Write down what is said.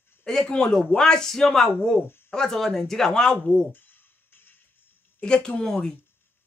Ẹ jẹ́ kí wọ́n lọ wò ó, á ṣí wọn máa wò ó. Bàbá tọrọ Nàìjíríà, wọ́n á wò ó. Ẹ jẹ́ kí wọ́n rí.